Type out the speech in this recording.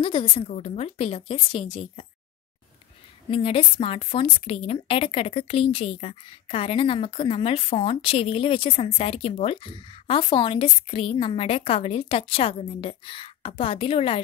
3 ദിവസം കൂടുമ്പോൾ pillow case change ചെയ്യുക. നിങ്ങളുടെ സ്മാർട്ട് ഫോൺ സ്ക്രീനും ഇടയ്ക്കിടയ്ക്ക് ക്ലീൻ ചെയ്യുക. കാരണം നമ്മൾ ഫോൺ ചെവിയിൽ വെച്ച് സംസാരിക്കുമ്പോൾ ആ ഫോണിന്റെ സ്ക്രീൻ നമ്മുടെ കവിളിൽ ടച്ച് ആകുന്നുണ്ട്. അപ്പോൾ അതിലുള്ള